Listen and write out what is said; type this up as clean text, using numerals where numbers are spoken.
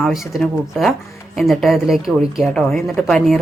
ആവശ്യത്തിന് കൂട്ടുക. എന്നിട്ട് അതിലേക്ക് ഒഴിക്കുക കേട്ടോ. എന്നിട്ട് പനീർ.